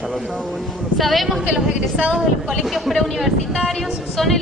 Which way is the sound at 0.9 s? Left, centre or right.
Centre.